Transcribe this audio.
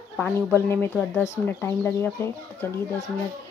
पानी उबलने में थोड़ा 10 मिनट टाइम लगेगा फ्रेंड। तो चलिए 10 मिनट।